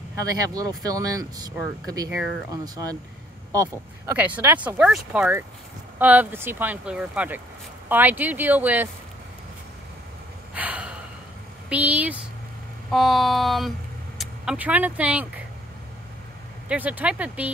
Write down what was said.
How they have little filaments, or it could be hair on the side. Awful. Okay, so that's the worst part of the Seapines Blueberry Project. I do deal with bees. I'm trying to think. There's a type of bee.